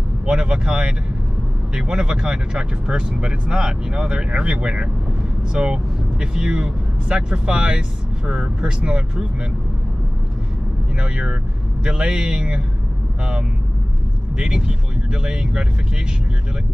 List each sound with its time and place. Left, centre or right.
0.3 s speech: centre
11.0 s speech: centre
14.3 s speech: centre